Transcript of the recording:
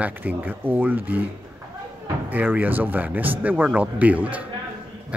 Connecting all the areas of Venice that were not built.